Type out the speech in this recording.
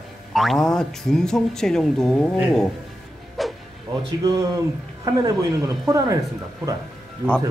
아, 준성체 정도. 네. 지금 화면에 보이는 거는 포란을 했습니다. 포란.